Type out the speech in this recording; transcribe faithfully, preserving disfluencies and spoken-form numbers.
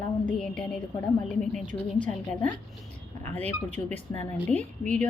ఉంది ఏంటి అనేది కూడా మళ్ళీ మీకు నేను చూపించాలి కదా, అదే ఇప్పుడు చూపిస్తున్నానండి వీడియో.